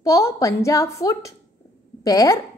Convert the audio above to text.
पॉ पंजा फुट, पैर।